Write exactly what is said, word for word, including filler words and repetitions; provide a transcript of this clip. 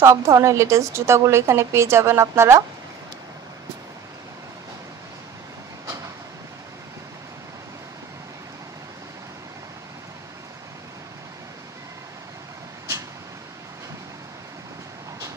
সব ধরনের লেটেস্ট জুতাগুলো এখানে পেয়ে যাবেন আপনারা।